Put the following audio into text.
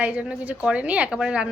তাই জন্য কিছু করেনি, একেবারে রান্না।